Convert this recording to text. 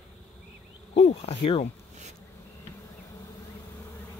Whew, I hear them.